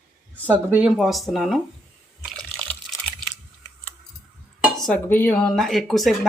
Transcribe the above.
సగ్గుబియ్యం పోస్తున్నాను. సగ్గుబియ్యం ఎక్కువసేపు.